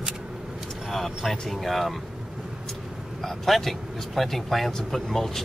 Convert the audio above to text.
Just planting plants and putting mulch.